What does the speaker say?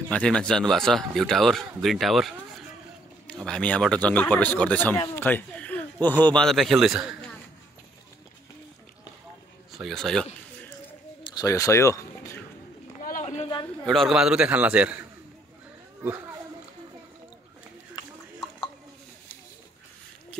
माथि माथि जानुभएको छ view tower, green tower. अब हामी यहाँबाट जङ्गल प्रवेश गर्दैछौँ। खै ओहो बाँदर त्यहाँ खेल्दैछ। सही हो सही हो सही हो सही हो। एउटा अर्को बाँदर त्यहाँ खान लाग्छ हेर।